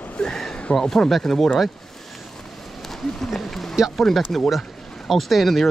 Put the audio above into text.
Right, I'll put him back in the water, eh? Yeah, put him back in the water. I'll stand in there.